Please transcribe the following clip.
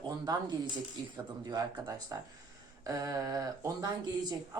Ondan gelecek ilk adım diyor arkadaşlar. Ondan gelecek.